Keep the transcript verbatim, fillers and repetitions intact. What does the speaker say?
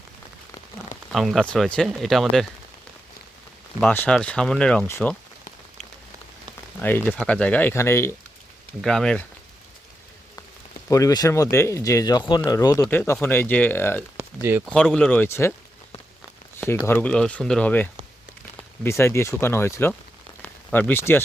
আম গাছ রয়েছে। এটা আমাদের বাসার সামনের অংশ। এই যে ফাঁকা জায়গা, এখানেই গ্রামের পরিবেশের মধ্যে যে যখন রোদ ওঠে তখন এই যে যে খড়গুলো রয়েছে সেই ঘরগুলো সুন্দরভাবে বিছাই দিয়ে শুকানো হয়েছিল। আর বৃষ্টি।